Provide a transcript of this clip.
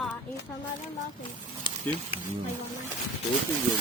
İnsanlardan daha temiz. Kim? Hayvanlar. Doğru söylüyor.